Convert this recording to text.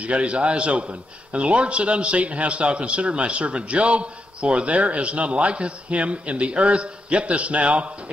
He's got his eyes open. And the Lord said unto Satan, Hast thou considered my servant Job? For there is none liketh him in the earth. Get this now.